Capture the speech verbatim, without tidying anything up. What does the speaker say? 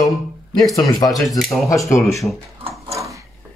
Nie chcą już walczyć ze sobą. Chodź tu, Olusiu.